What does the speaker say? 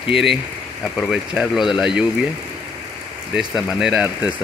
Quiere aprovechar lo de la lluvia de esta manera artesanal.